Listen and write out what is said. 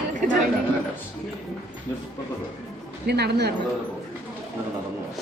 ഇനി നടന്നു വരണം.